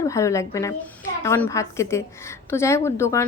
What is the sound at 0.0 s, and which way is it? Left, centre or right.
A woman's voice, centre.